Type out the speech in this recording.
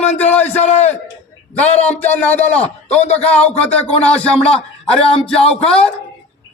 मंत्र्याला इशारा आहे, जर आमच्या नादाला तो तो काय अवखात आहे कोण हा शामडा? अरे आमची अवखात.